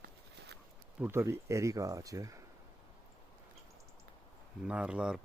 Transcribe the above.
Burada bir erik ağacı. Narlar.